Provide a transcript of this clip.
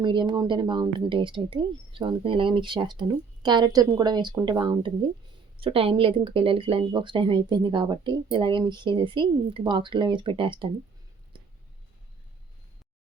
మీడియంగా ఉంటేనే బాగుంటుంది టేస్ట్ అయితే. సో అందుకని ఇలాగే మిక్స్ చేస్తాను. క్యారెట్ తురుము కూడా వేసుకుంటే బాగుంటుంది. సో టైం లేదు, ఇంకా పిల్లలకి lunch box time అయిపోయింది కాబట్టి ఇలాగే మిక్స్ చేసేసి ఇంకా బాక్స్లో వేసి పెట్టేస్తాను.